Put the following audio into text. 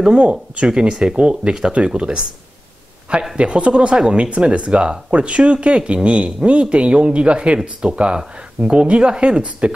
ども、中継に成功できたということです。はい。で、補足の最後3つ目ですが、これ中継機に 2.4GHz とか 5GHz って